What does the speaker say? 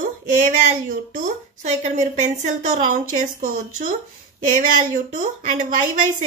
A value 2. So ఇక్కడ మీరు పెన్సిల్తో round చేసుకోవచ్చు. A value 2 and YY.